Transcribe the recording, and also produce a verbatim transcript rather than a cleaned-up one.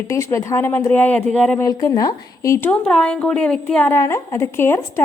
British പ്രധാനമന്ത്രിയായി അധികാരമേൽക്കുന്ന ഏറ്റവും പ്രായം കൂടിയ വ്യക്തി ആരാണ്? അത് കെയർ.